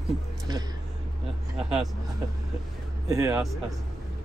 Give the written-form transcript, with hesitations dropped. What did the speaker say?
हस्, ए हस् हस्।